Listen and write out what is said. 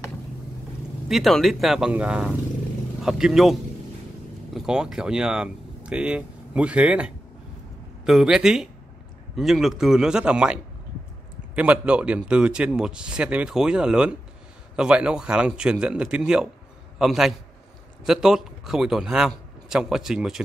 Đít là đít bằng hợp kim nhôm, có kiểu như là cái mũi khế này, từ bé tí nhưng lực từ nó rất là mạnh. Cái mật độ điểm từ trên 1 cm khối rất là lớn, do vậy nó có khả năng truyền dẫn được tín hiệu âm thanh rất tốt, không bị tổn hao trong quá trình mà truyền.